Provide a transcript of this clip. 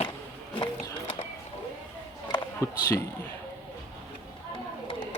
포치.